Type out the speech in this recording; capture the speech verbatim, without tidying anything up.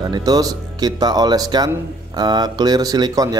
Dan itu kita oleskan uh, clear silikon ya.